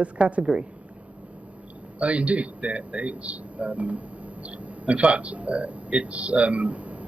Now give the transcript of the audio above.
This category? Indeed, there is. In fact, it's